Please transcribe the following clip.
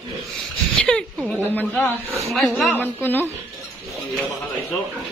Oo man. Oo man ko, no.